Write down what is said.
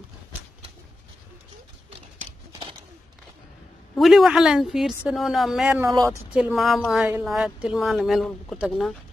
Weli waxa laan fiirsanoona meelna loo tilmaamayo, ilaa tilmaana meel walba ku tagnaa.